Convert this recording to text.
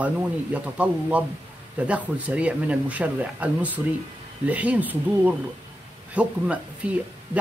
قانوني يتطلب تدخل سريع من المشرع المصري لحين صدور حكم في.